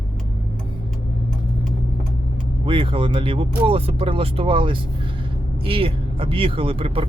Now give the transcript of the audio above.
Виїхали на ліву полосу, перелаштувались і об'їхали.